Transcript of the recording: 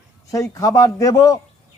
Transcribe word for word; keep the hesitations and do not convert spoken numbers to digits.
সেই খাবার দেব।